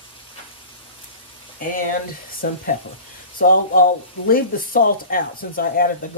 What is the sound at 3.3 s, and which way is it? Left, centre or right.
Speech, left.